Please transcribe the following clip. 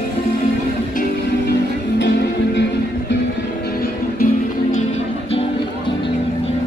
(no speech)